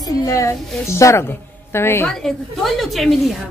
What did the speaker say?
الدرجة. تمام. الطول وتعمليها.